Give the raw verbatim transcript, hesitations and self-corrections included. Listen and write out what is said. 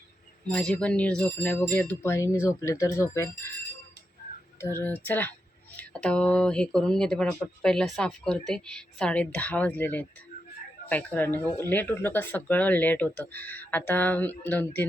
माझी पण नीट झोप नाही. बघूया, दुपारी मी झोपले तर झोपेल. तर चला, आता हे करून घेते पटापट, पहिला साफ करते. साडे दहा वाजलेले आहेत, काय खरं नाही. लेट उठलं का सगळं लेट होतं. आता दोन तीन.